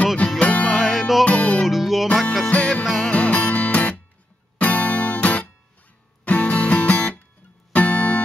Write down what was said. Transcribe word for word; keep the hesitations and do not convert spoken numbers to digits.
にお前のオールを任せな。